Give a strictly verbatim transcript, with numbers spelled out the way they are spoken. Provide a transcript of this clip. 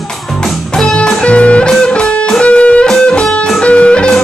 (no speech)